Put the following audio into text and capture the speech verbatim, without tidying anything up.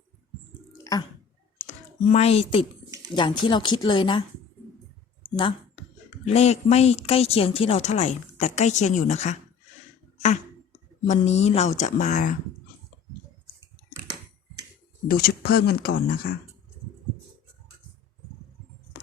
อ่ะ ไม่ติดอย่างที่เราคิดเลยนะ นะ เลขไม่ใกล้เคียงที่เราเท่าไหร่ แต่ใกล้เคียงอยู่นะคะ อ่ะ วันนี้เราจะมา ดูชุดเพิ่มกันก่อนนะคะ